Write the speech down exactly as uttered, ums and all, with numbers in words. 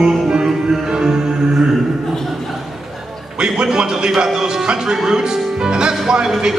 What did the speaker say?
We wouldn't want to leave out those country roots, and that's why we be